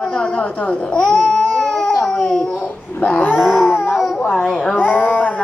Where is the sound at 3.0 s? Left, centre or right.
Left.